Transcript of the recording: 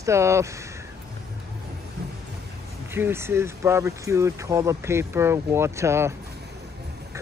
Stuff, juices, barbecue, toilet paper, water.